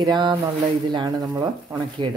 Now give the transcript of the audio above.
എന്നുള്ള ഇതിലാണ് നമ്മൾ ഉണക്കിയെടുക്കുന്നത്.